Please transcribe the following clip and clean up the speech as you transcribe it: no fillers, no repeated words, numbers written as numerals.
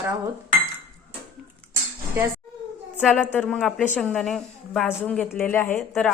आहोत. त्या चला तर मग आपले शेंगदाणे भाजून घेतलेले आहे. तर.